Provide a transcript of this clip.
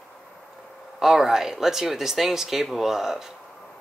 Alright, let's see what this thing is capable of.